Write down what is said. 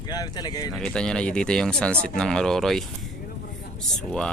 Nakita nyo na dito yung sunset ng Aroroy. Suwabe.